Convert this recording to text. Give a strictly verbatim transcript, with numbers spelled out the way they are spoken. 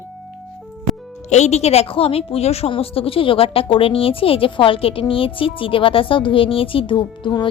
এইদিকে দেখো আমি পুজোর সমস্ত কিছু জোগাড়টা করে নিয়েছি। এই যে ফল কেটে নিয়েছি, চিটে বাতাসাও ধুয়ে নিয়েছি, ধূপ ধুনো।